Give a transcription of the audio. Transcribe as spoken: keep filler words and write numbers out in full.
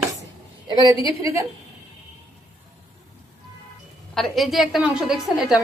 এবার এদিকে ফিরে দেন। আর এই যে একটা মাংস দেখছেন, এটা আমি।